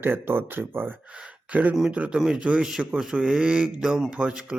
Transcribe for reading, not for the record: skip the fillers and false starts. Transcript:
તો થ્રીપ આવે. ખેડૂત મિત્રો, તમે જોઈ શકો છો, એકદમ ફર્સ્ટ ક્લાસ.